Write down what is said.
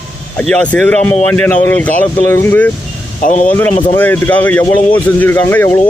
ஐயா சேதுராம பாண்டியன் அவர்கள் காலத்திலிருந்து அவங்க வந்து நம்ம சமுதாயத்துக்காக எவ்வளவோ செஞ்சுருக்காங்க, எவ்வளவோ.